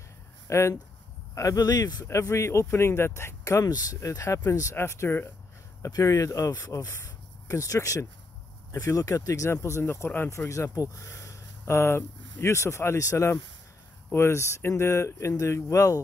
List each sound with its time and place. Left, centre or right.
0.5 s speech: left
1.3 s speech: left
2.0 s speech: left
5.8 s speech: left
10.5 s speech: left